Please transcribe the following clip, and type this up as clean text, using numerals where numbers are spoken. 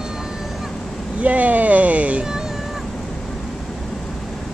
Yay!